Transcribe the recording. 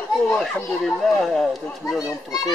والحمد لله تنتمنوا لهم التوفيق.